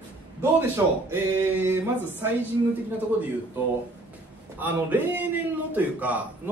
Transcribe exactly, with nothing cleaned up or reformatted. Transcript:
どうでしょう、えー、まずサイジング的なところで言うと、あの例年のというか。